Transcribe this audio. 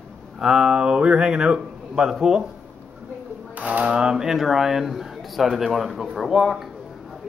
We were hanging out by the pool. And Ryan decided they wanted to go for a walk.